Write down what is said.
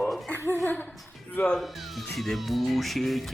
Güzel. İçi de bu şekilde.